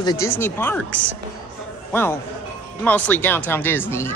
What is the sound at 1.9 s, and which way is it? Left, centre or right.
A man's voice, centre.